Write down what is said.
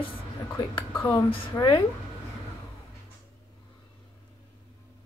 A quick comb through.